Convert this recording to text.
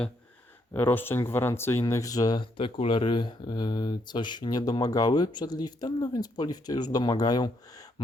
Roszczeń gwarancyjnych, że te kulery coś nie domagały przed liftem, no więc po lifcie już domagają.